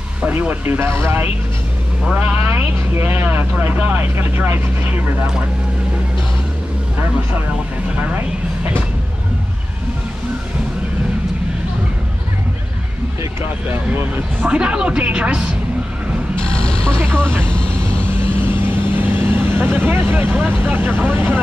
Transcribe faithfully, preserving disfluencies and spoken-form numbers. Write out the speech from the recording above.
But he wouldn't do that, right? Right? Yeah, that's what I thought. He's got a dry sense of humor, that one. Nervous some elephants, am I right? It got that woman. Okay, that looked dangerous. Let's get closer. This appears to be its left Doctor According to